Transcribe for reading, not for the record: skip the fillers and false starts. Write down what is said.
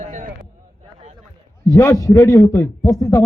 यश ready होतोय. 35 धावा.